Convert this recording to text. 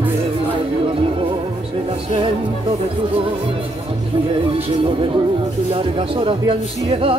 Dio a mi voz el acento de tu voz, quien llenó de luz largas horas de ansiedad.